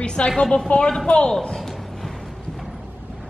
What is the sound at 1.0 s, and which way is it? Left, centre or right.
Speech, left.